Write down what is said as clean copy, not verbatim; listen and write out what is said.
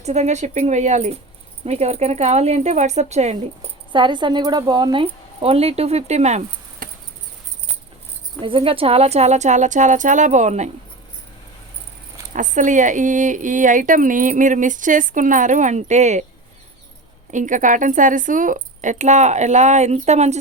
ఖచ్చితంగా షిప్పింగ్ వెయ్యాలి. మీకు ఎవరికైనా కావాలి అంటే వాట్సాప్ చేయండి. శారీస్ అన్నీ కూడా బాగున్నాయి. Only 250 ma'am. నిజంగా చాలా చాలా చాలా చాలా చాలా బాగున్నాయి. అస్సలు ఈ ఐటమ్ని మీరు మిస్ చేసుకున్నారు అంటే ఇంకా కాటన్ శారీస్ ఎట్లా ఎలా ఎంత మంచి.